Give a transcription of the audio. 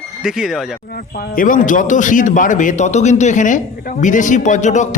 দেখিয়ে দেওয়া যাক। এবং যত শীত বাড়বে তত কিন্তু এখানে বিদেশি পর্যটক।